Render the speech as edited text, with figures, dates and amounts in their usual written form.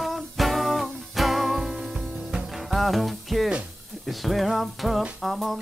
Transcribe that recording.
No, no, I don't care. It's where I'm from. I'm on.